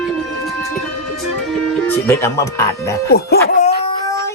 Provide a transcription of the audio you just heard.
สิเป็นอัมพาตนะ โอ้โห